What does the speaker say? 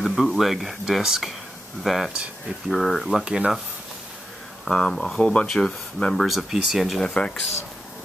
The bootleg disc that, if you're lucky enough, a whole bunch of members of PCEngineFX